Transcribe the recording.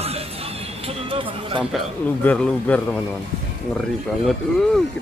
Sampai luber-luber teman-teman. Ngeri banget.